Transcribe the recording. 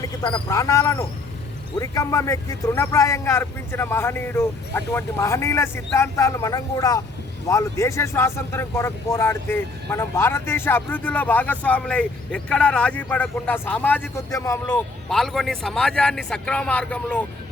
తన ప్రాణాలను ఉరికంబం ఎక్కి తృణప్రాయంగా అర్పించిన మహనీయుడు. అటువంటి మహనీయుల సిద్ధాంతాలు మనం కూడా వాళ్ళు దేశ స్వాతంత్రం కొరకు పోరాడితే మనం భారతదేశ అభివృద్ధిలో భాగస్వాములై ఎక్కడా రాజీ పడకుండా సామాజిక ఉద్యమంలో పాల్గొని సమాజాన్ని సక్రమ మార్గంలో.